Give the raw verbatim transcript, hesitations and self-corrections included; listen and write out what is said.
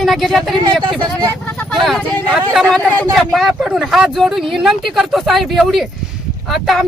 ना गेल्या तरी मी एकटी बसते. हा, आता मात्र तुमच्या पाया पडून हात जोडून विनंती करतो साहेब एवढी आता.